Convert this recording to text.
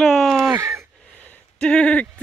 Klart. Dygtig.